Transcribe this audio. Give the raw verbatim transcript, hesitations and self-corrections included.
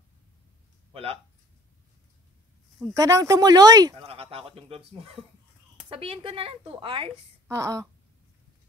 Wala. Huwag ka nang tumuloy. Nakakatakot yung gloves mo. Sabihin ko na lang two hours. Oo.